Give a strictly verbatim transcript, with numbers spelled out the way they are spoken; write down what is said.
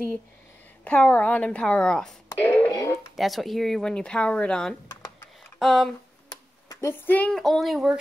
The power on and power off. That's what you hear when you power it on. Um, the thing only works.